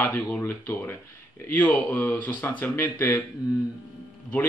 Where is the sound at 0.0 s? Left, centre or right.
Left.